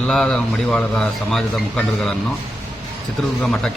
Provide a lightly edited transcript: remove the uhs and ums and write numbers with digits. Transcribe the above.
ಎಲ್ಲ ಮಡಿವಾಳರ ಸಮಾಜದ ಮುಖಂಡರುಗಳನ್ನು ಚಿತ್ರದುರ್ಗ ಮಠಕ್ಕೆ.